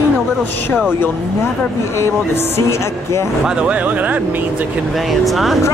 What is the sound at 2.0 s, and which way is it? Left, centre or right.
Speech, left.